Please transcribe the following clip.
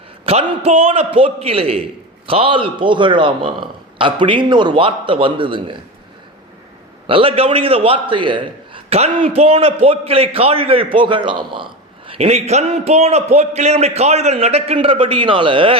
கண் போன போக்கிலே கால் போகலாமா அப்படின்னு ஒரு வார்த்தை வந்ததுங்க. நல்லா கவனிங்க இந்த வார்த்தையை. கண் போன போக்கிலே கால்கள் போகலாமா? இன்னைக்கு கண் போன போக்கிலே நம்முடைய கால்கள் நடக்கின்றபடியினால.